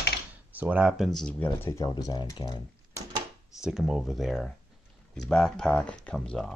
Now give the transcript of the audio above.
So what happens is we got to take out his hand cannon, stick him over there. His backpack comes off.